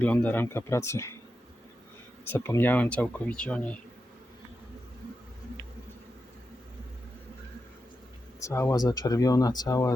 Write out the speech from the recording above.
Wygląda ramka pracy. Zapomniałem całkowicie o niej. Cała zaczerwiona, cała.